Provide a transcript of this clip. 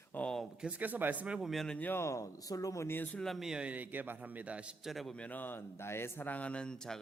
계속해서 말씀을 보면은요, 솔로몬이 술람미 여인에게 말합니다. 10절에 보면은 나의 사랑하는 자가